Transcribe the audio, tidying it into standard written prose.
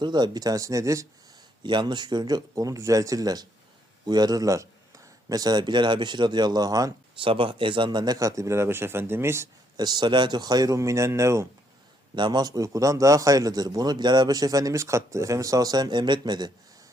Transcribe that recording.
Da bir tanesi nedir? Yanlış görünce onu düzeltirler, uyarırlar. Mesela Bilal Habeşi radıyallahu anh sabah ezanla ne kattı Bilal Habeşi Efendimiz? Es-salatu hayrun minen nevm. Namaz uykudan daha hayırlıdır. Bunu Bilal Habeşi Efendimiz kattı. Efendimiz sallallahu aleyhi ve sellem emretmedi.